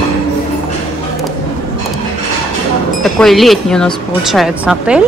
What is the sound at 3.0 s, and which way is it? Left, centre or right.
Speech, centre.